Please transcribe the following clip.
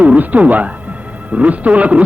రుస్తుంవా? రుస్తువులకు.